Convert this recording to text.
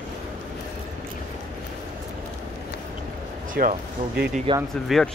Tja, so geht die ganze Wirtschaft.